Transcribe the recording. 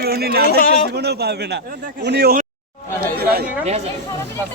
উনি না দেখে জীবনেও পারবে না উনি।